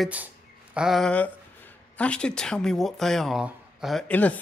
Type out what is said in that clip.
Ash did tell me what they are.